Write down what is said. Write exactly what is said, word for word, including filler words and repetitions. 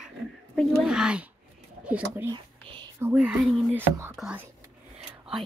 Where you at? Hi. He's over there. And we're hiding in this small closet. Alright.